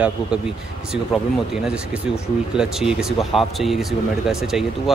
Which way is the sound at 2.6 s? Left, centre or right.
Centre.